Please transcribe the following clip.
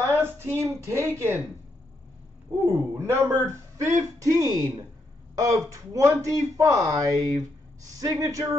Last team taken. Ooh, numbered 15 of 25, signature.